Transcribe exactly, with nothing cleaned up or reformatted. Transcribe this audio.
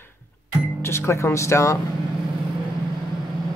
Just click on start.